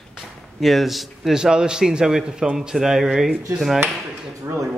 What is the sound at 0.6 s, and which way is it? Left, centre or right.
Speech, centre.